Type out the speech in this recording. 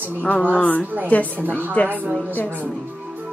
Oh no. Destiny, Destiny, Destiny.